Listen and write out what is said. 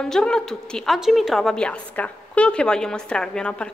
Buongiorno a tutti, oggi mi trovo a Biasca. Quello che voglio mostrarvi è una